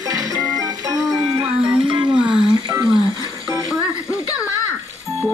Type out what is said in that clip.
玩玩玩，你干嘛？